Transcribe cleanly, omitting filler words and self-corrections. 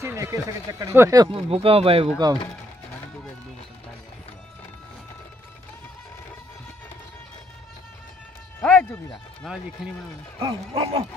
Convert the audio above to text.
भूकंप है, भूकंप। है जोगीरा। ना जी खनी बना।